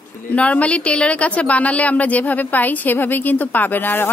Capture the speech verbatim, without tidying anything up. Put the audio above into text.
Normally টেইলরের কাছে বানালে আমরা যেভাবে পাই সেভাবেই কিন্তু পাবেন। আর।